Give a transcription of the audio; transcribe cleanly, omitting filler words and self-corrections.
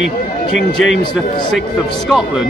King James VI of Scotland.